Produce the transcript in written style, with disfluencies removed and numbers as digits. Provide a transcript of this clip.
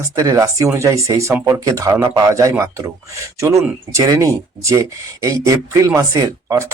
শাস্ত্রের রাশি অনুযায়ী সেই সম্পর্কে ধারণা পাওয়া যায় মাত্র। চলুন জেনে নিই যে এই এপ্রিল মাসের অর্থাৎ।